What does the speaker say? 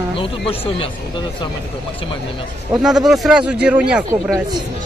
Но вот тут больше всего мясо. Вот это самое такое максимальное мясо. Вот надо было сразу деруняку брать.